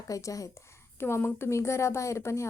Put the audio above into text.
टाकायचे आहेत किंवा मग तुम्ही घराबाहेर पण ह्या.